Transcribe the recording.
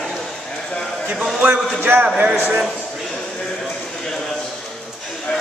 Keep him away with the jab, Harrison.